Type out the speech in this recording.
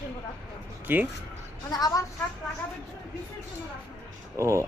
কি? মানে আবার শাক লাগানোর জন্য, বীজের জন্য রাখা। ও।